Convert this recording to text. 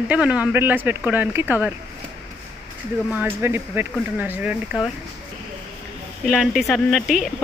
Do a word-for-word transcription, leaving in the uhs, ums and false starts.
అంటే మనం అంబ్రెల్లాస్ పెట్టుకోవడానికి కవర్. ఇదిగో మా హస్బెండ్ ఇప్పుడు పెట్టుకుంటున్నారు చూడండి కవర్. ఇలాంటి సన్నటి.